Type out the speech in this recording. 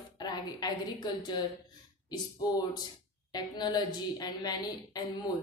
agriculture, sports, technology and many and more.